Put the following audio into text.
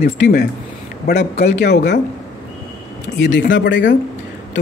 Nifty में। But अब कल क्या होगा ये देखना पड़ेगा। तो।